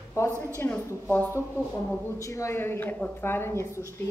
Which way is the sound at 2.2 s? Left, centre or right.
Left.